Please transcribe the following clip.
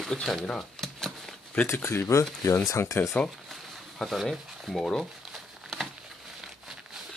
끝이 아니라 벨트 클립을 연 상태에서 하단에 구멍으로.